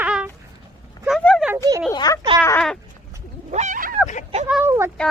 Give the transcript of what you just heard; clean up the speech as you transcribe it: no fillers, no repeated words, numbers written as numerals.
청소정신이 아까 와우 갔다가 왔다.